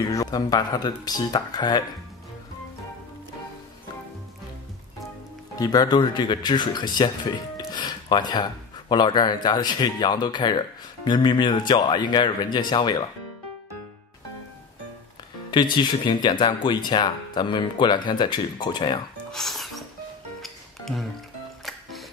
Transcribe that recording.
鱼肉，咱们把它的皮打开，里边都是这个汁水和鲜肥。我天，我老丈人家的这个羊都开始咩咩咩的叫了，应该是闻见香味了。这期视频点赞过1000啊，咱们过两天再吃一个烤全羊。